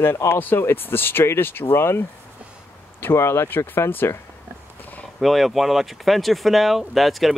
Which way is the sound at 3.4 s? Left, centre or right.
Left.